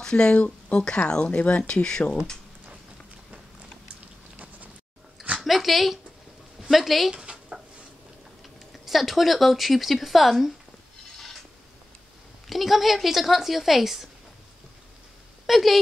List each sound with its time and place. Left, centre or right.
0.0 s speech: centre
5.4 s speech: centre
8.7 s speech: centre
12.4 s speech: centre
15.4 s speech: centre